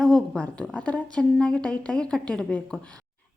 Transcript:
ಹೋಗಬಾರ್ದು. ಆ ಥರ ಚೆನ್ನಾಗಿ ಟೈಟಾಗಿ ಕಟ್ಟಿಡಬೇಕು.